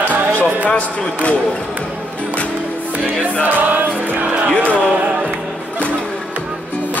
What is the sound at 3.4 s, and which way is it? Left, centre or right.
Music, right.